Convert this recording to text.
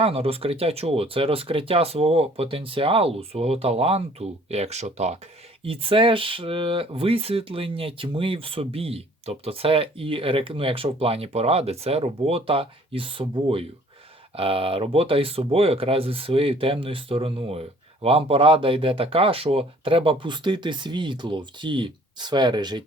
Ну, розкриття чого? Це розкриття свого потенціалу, свого таланту, якщо так. І це ж висвітлення тьми в собі. Тобто це і, ну, якщо в плані поради, це робота із собою. Робота із собою якраз із своєю темною стороною. Вам порада йде така, що треба пустити світло в ті сфери життя.